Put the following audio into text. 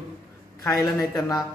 खायला नाही त्यांना.